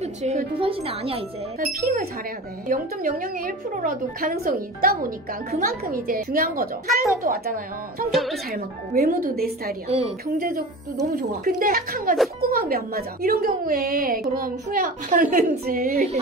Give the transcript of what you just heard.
그치. 그 조선시대 아니야 이제. 피임을 잘해야 돼. 0.001%라도 가능성이 있다 보니까 그만큼 이제 중요한 거죠. 사연이 또 왔잖아요. 성격도 잘 맞고 외모도 내 스타일이야. 경제적도 너무 좋아. 근데 딱 한 가지 속궁합이 안 맞아. 이런 경우에 결혼하면 후회하는지.